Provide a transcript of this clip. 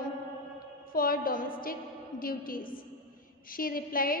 For domestic duties. She replied.